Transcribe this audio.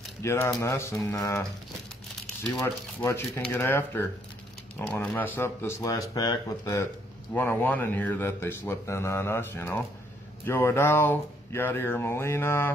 Get on this and see what you can get after. Don't want to mess up this last pack with that 101 in here that they slipped in on us, you know. Jo Adell, Yadier Molina,